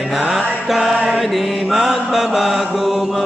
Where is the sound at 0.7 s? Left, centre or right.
Centre.